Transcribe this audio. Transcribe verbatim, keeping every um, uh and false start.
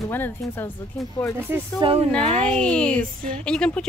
One of the things I was looking for. This, is This is so, so nice. nice. And you can put